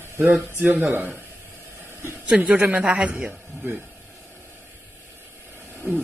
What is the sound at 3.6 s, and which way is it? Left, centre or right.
Speech, right.